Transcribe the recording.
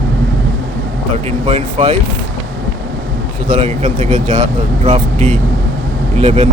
13.5। সুতরাং এখান থেকে ড্রাফটটি 11।